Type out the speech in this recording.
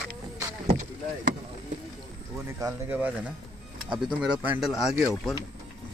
वो निकालने के बाद है ना, अभी तो मेरा पैंडल आ गया ऊपर।